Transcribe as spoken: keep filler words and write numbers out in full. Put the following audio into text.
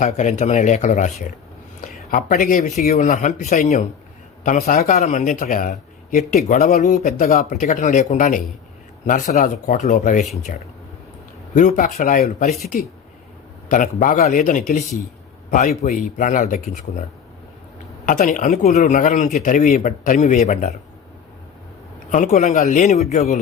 సహకరించమని లేఖలు రాశాడు. అప్పటికే విసిగి ఉన్న హంపి సైన్యం తమ సహకారం అందించగా ఎట్టి గొడవలు, పెద్దగా ప్రతిఘటన లేకుండానే నరసరాజు కోటలో ప్రవేశించాడు. విరూపాక్షరాయలు పరిస్థితి తనకు బాగా లేదని తెలిసి పారిపోయి ప్రాణాలు దక్కించుకున్నాడు. అతని అనుకూలులు నగరం నుంచి తరిమి తరిమివేయబడ్డారు. అనుకూలంగా లేని ఉద్యోగులు.